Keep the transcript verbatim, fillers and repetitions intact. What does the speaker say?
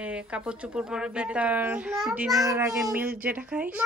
কাপড় চোপড় পরে তার ডিনারের আগে মিল্ক যেটা খাই।